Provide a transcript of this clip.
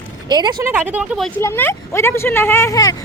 এই দেখ শোনা, কালকে তোমাকে বলছিলাম না, ওই দেখো শোনা, হ্যাঁ হ্যাঁ।